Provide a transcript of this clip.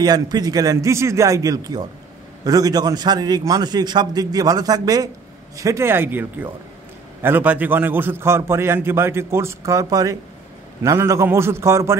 And physical, and this is the ideal cure. রোগী যখন শারীরিক, মানসিক সব দিক দিয়ে ভালো থাকবে, সেটাই ideal cure. Allopathic অনেক ওষুধ খাওয়ার পরে, অ্যান্টিবায়োটিক কোর্স খাওয়ার পরে, নানান রকম ওষুধ খাওয়ার পরে।